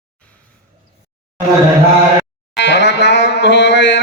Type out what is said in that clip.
ఫలతాంబూలైన.